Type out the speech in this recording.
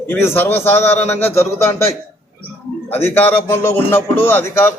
ఇవి సర్వసాధారణంగా జరుగుతూ ఉంటాయి. అధికారంలో ఉన్నప్పుడు అధికార